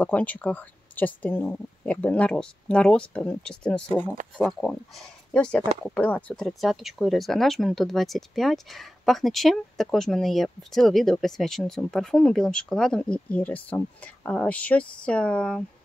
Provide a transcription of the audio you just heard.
Флакончиках частину, якби на розпив частину свого флакону. І ось я так купила цю тридцяточку Ірис Ганаш, мене тут 25. Пахне чим? Також в мене є ціле відео присвячене цьому парфуму, білим шоколадом і ірисом. Щось.